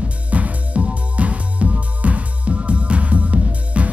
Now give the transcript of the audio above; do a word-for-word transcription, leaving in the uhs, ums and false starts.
(no speech)